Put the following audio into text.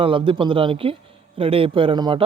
లబ్ధి పొందడానికి రెడీ అయిపోయారనమాట.